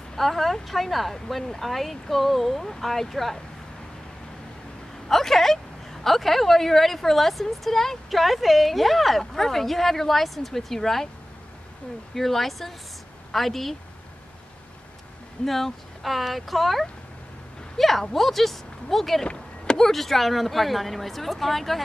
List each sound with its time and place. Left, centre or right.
0.1 s a woman's voice: centre
5.0 s vehicle: centre
6.0 s a woman's voice: centre
12.2 s a woman's voice: centre
15.4 s a woman's voice: centre
19.2 s a sound: centre
19.8 s a woman's voice: centre